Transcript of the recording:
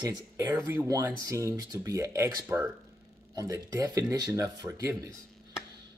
Since everyone seems to be an expert on the definition of forgiveness,